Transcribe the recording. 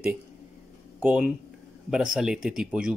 Con brazalete tipo lluvia.